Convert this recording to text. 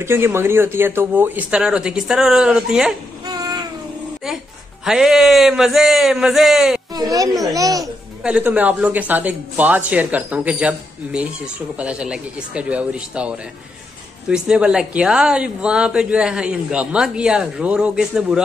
लड़कियों की मंगनी होती है तो वो इस तरह रोती है, किस तरह रोती है? हाय मजे मजे। पहले तो मैं आप लोगों के साथ एक बात शेयर करता हूँ कि जब मेरी सिस्टर को पता चला कि इसका जो है वो रिश्ता हो रहा है, तो इसने बोला क्या वहां पे जो है हंगामा किया, रो रो के इसने बुरा।